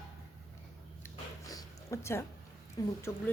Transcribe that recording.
আচ্ছা, মুখ চোখগুলো।